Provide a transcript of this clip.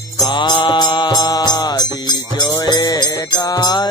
आदि जो एका।